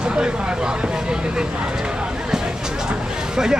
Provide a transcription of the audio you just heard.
过来。